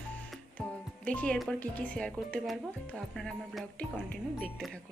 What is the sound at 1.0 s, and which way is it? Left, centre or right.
A woman's voice, centre.